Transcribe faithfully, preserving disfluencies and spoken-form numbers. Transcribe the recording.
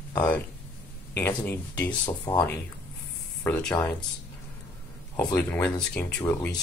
Uh, Anthony DeSclafani for the Giants. Hopefully he can win this game to at least.